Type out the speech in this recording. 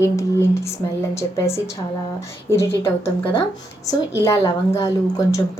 ఏంటి ఏంటి స్మెల్ అని చెప్పేసి చాలా ఇరిటేట్ అవుతాం కదా. సో ఇలా లవంగాలు కొంచెం.